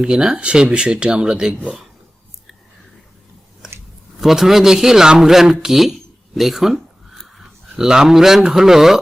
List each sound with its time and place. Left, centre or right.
0.0 s speech: centre
4.2 s speech: centre
7.1 s a sound: centre
7.9 s speech: centre